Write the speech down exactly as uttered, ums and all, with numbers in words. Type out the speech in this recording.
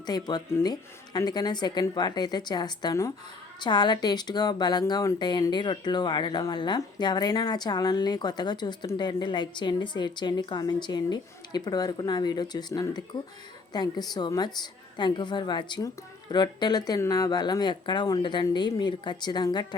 అయిపోతుంది. అందుకనే second part అయితే చేస్తాను. చాలా టేస్ట్గా బలంగా ఉంటాయండి రొట్టెలు వాడడం వల్ల. ఎవరైనా నా ఛానల్ని కొత్తగా చూస్తుంటే అండి, లైక్ చేయండి, షేర్ చేయండి, కామెంట్ చేయండి. ఇప్పటి వరకు నా వీడియో చూసినందుకు thank you so much. Thank you for watching. రొట్టెలు తిన్న బలం ఎక్కడ ఉండదండి. మీరు ఖచ్చితంగా ట్రై.